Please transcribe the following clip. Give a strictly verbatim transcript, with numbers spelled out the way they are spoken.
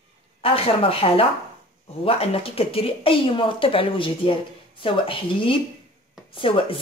آخر مرحلة هو انك كديري اي مرطب على الوجه ديالك، سواء حليب سواء.